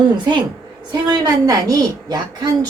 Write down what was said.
생을 만나니 약한.